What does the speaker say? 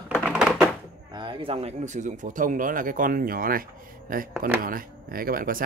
Đấy, cái dòng này cũng được sử dụng phổ thông, đó là cái con nhỏ này. Đây, con nhỏ này. Đấy, các bạn quan sát.